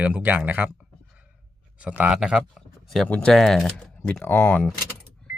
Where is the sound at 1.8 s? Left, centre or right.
Right.